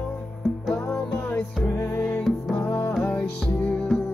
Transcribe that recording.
Are my strength, my shield.